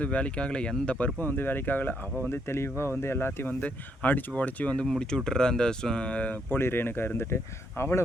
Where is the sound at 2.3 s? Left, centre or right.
Left.